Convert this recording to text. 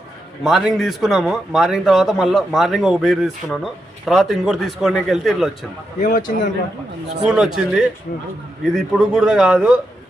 Morning తీసుకున్నాము. Morning తర్వాత మళ్ళీ మార్నింగ్ ఒక బీర్ తీసుకున్నాను. తర్వాత ఇంకోటి తీసుకోవడానికి వెళ్తే ఇట్లా వచ్చింది. ఏమొచ్చింది? స్పూన్ వచ్చింది. ఇది ఇప్పుడు కూడా కాదు.